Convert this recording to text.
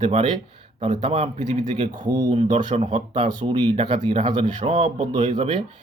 পারে, তাহলে তামাম পৃথিবী থেকে খুন, দর্শন, হত্যা, চুরি, ডাকাতি, রাহাজানি সব বন্ধ হয়ে যাবে।